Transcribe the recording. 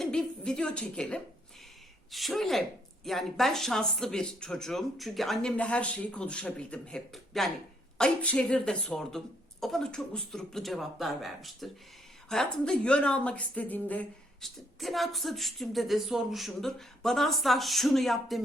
Bir video çekelim. Şöyle, yani ben şanslı bir çocuğum. Çünkü annemle her şeyi konuşabildim hep. Yani ayıp şeyleri de sordum. O bana çok usturuplu cevaplar vermiştir. Hayatımda yön almak istediğimde, işte tenakusa düştüğümde de sormuşumdur. Bana asla şunu yap dememiştir.